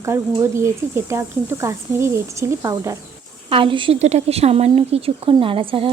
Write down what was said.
লঙ্কার গুঁড়ো দিয়েছি, যেটা কিন্তু কাশ্মীরি red chilli powder. আলু সিদ্ধটাকে সামান্য কিছুক্ষণ নাড়াচাড়া।